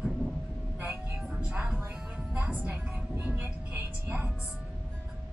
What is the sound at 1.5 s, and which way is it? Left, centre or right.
Music, centre.